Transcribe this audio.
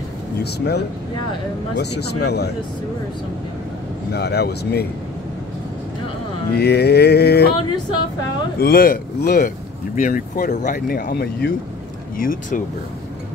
You smell it? Yeah, it must be coming What's it smell like? up through the sewer or something. Nah, that was me. Uh-uh. Yeah. You called yourself out? Look, look. You're being recorded right now. I'm a YouTuber.